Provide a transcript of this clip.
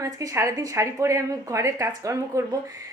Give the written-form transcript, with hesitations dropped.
আজকে সারাদিন শাড়ি পরে আমি ঘরের কাজকর্ম করব।